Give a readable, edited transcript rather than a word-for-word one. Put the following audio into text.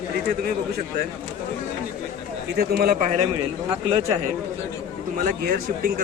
तर इथे तुम्ही बघू शकताय, इथे तुम्हाला पाहायला मिळेल, हा क्लच आहे. तुम्हाला गिअर शिफ्टिंग.